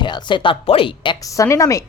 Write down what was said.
আসে। তারপরেই অ্যাকশনে নামে।